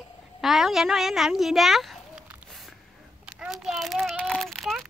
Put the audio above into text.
Rồi ông già Noel làm gì đó? Ông già Noel cắt.